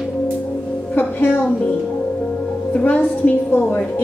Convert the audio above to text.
Propel me, thrust me forward.